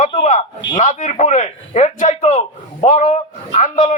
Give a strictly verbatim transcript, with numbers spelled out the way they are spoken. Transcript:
অথবা নাজিরপুরে এর চাইতেও বড় আন্দোলন।